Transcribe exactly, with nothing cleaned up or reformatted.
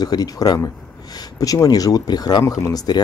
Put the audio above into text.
Заходить в храмы? Почему они живут при храмах и монастырях?